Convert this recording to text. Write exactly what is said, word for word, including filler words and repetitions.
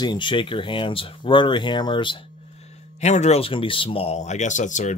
And shake your hands. Rotary hammers. Hammer drills can be small. I guess that's their